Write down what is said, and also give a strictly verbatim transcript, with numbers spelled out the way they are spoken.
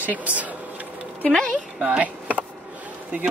Chips. Till mig? Nej.